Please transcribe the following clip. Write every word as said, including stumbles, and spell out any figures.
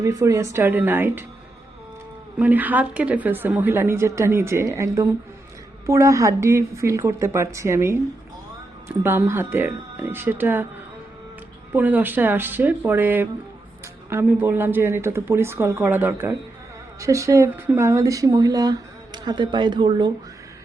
Before yesterday night, মানে হাত কেটে ফেলছে মহিলা নিজেরটা নিজে, একদম পুরা হাড্ডি ফিল করতে পারছি আমি বাম হাতের। মানে সেটা পৌনে দশটায় আসছে। পরে আমি বললাম যে এটা তো পুলিশ কল করা দরকার। শেষে বাংলাদেশি মহিলা হাতে পায়ে ধরলো।